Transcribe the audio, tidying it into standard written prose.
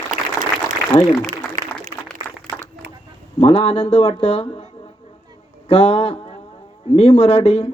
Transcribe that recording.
आहे का नाही? मला आनंद वाटतं का मी मराठी.